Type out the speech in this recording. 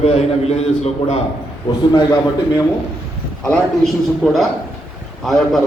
అయిన విలేజెస్లో కూడా వస్తున్నాయి కాబట్టి మేము అలాంటి ఇష్యూస్ కూడా ఆ యొక్క.